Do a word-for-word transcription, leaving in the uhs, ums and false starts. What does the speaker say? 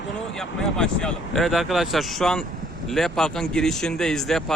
Bunu yapmaya başlayalım. Evet arkadaşlar, şu an L Park'ın girişindeyiz. L Park.